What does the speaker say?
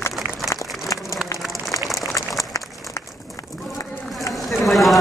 でございます。